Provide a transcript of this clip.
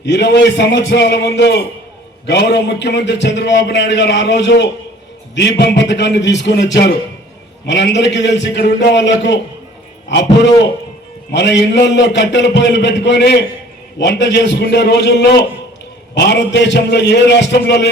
20 సంవత్సరాల ముందు గౌరవ ముఖ్యమంత్రి చంద్రబాబు నాయుడు గారు ఆ రోజు దీపం పథకాన్ని తీసుకొని వచ్చారు. మనందరికీ తెలిసి ఇక్కడ ఉండే వాళ్లకు అప్పుడు మన ఇళ్లల్లో కట్టెల పొయ్యిలు పెట్టుకొని వంట చేసుకునే రోజుల్లో భారతదేశంలో ఏ రాష్ట్రంలో.